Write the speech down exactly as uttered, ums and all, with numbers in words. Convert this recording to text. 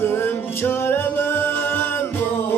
Çare ben.